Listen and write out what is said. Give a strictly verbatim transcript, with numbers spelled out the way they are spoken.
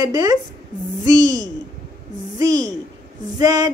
is Z. Z. Z.